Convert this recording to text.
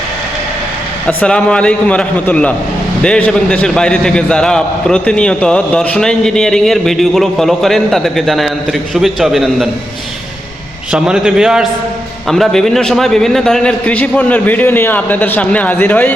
আসসালামু আলাইকুম রহমতুল্লাহ। দেশ এবং দেশের বাইরে থেকে যারা প্রতিনিয়ত দর্শনা ইঞ্জিনিয়ারিংয়ের ভিডিওগুলো ফলো করেন, তাদেরকে জানাই আন্তরিক শুভেচ্ছা, অভিনন্দন। সম্মানিত ভিউয়ার্স, আমরা বিভিন্ন সময় বিভিন্ন ধরনের কৃষি পণ্যের ভিডিও নিয়ে আপনাদের সামনে হাজির হই।